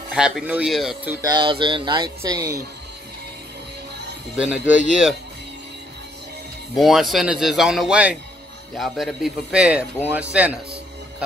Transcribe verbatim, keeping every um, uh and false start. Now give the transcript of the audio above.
Happy New Year, two thousand nineteen. It's been a good year. Born Sinners is on the way. Y'all better be prepared. Born Sinners.